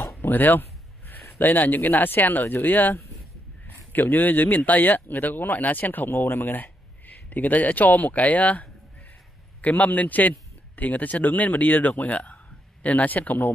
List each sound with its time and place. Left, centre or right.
0.2 s speech: left